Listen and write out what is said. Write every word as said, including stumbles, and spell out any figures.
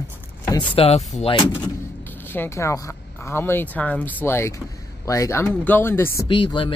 And stuff, like, can't count how many times, like, like, I'm going the speed limit.